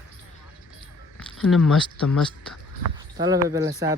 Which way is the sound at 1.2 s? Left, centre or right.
Centre.